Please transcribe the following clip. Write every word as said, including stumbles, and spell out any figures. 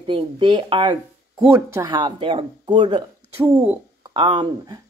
They are good to have. They are good to um.